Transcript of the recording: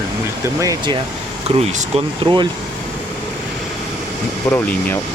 Мультимедіа, круїз-контроль, управління.